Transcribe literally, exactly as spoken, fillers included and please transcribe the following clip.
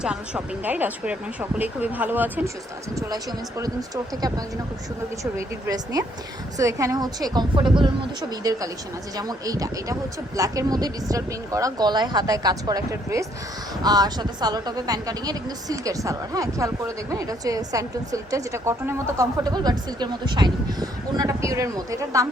Channel shopping guide. আশা করি আপনারা সকলেই খুবই ভালো আছেন, সুস্থ আছেন। চলে আসি women's polythene store থেকে আপনাদের জন্য খুব সুন্দর কিছু রেডি ড্রেস নিয়ে। সো এখানে হচ্ছে কমফোর্টেবলের মধ্যে সব ঈদের কালেকশন আছে, যেমন এইটা, এটা হচ্ছে ব্ল্যাকের মধ্যে ডিজিটাল প্রিন্ট করা, গলায় হাতায় কাজ করা একটা ড্রেস, আর সাথে সালোয়ার হবে প্যান্ট কাটিং। এটা কিন্তু সিল্কের সালোয়ার, হ্যাঁ, খেয়াল করে দেখবেন। এটা হচ্ছে স্যান্টন সিল্কটা, যেটা কটনের মতো কমফোর্টেবল বাট সিল্কের মতো শাইনিং। ওড়নাটা পিওরের মধ্যে। এটার দাম।